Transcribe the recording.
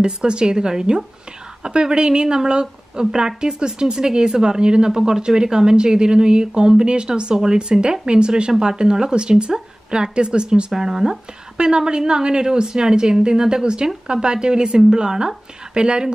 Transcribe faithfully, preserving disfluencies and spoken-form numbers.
Discuss ചെയ്ത് കഴിഞ്ഞു. അപ്പോൾ ഇവിടെ ഇനി നമ്മൾ പ്രാക്ടീസ് ക്വസ്റ്റ്യൻസിന്റെ കേസ് പറഞ്ഞിരുന്നു. അപ്പം കുറച്ച് പേര് കമൻറ്റ് ചെയ്തിരുന്നു ഈ കോമ്പിനേഷൻ ഓഫ് സോളിഡ്സിന്റെ മെൻസുറേഷൻ പാർട്ട് എന്നുള്ള questions practice questions വേണമെന്ന്. അപ്പോൾ നമ്മൾ ഇന്ന് അങ്ങനെ ഒരു ക്വസ്റ്റ്യൻ ആണ് ചെയ്യുന്നത്. ഇന്നത്തെ question comparatively simple ആണ്. അപ്പോൾ എല്ലാവരും.